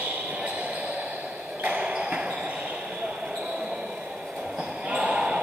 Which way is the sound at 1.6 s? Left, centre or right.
Right.